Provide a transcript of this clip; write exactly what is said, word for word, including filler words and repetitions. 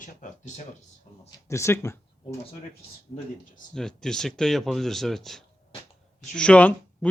Şey yapar, dirsek alacağız olmazsa. Dirsek mi? Olmazsa öyle yapacağız. Bunu da deneyeceğiz. Evet, dirsekte yapabiliriz, evet. Şu an bu.